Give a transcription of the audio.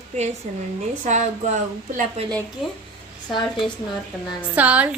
ఉప్పు వేసానండి. ఉప్పు లేకపోయేకి సాల్ట్ వేసి నూరుతున్నాను. సాల్ట్.